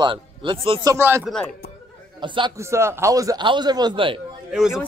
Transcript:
On. Let's summarize the night. Asakusa, how was it? How was everyone's night? It was